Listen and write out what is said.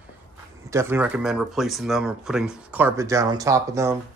Definitely recommend replacing them or putting carpet down on top of them.